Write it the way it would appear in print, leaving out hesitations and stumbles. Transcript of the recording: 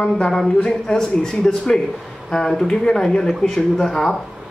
That I'm using is AcDisplay, and to give you an idea, let me show you the app.